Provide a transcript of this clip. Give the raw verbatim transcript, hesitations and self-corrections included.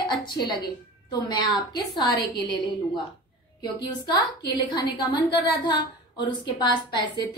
अच्छे लगे तो मैं आपके सारे केले ले लूंगा, क्योंकि उसका केले खाने का मन कर रहा था और उसके पास पैसे थे।